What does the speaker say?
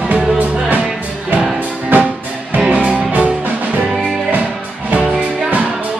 Little things in life that mean the most. Baby, what you got?